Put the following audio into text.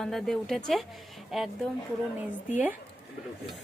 বারান্দা দিয়ে উঠেছে একদম পুরো নিচ দিয়ে।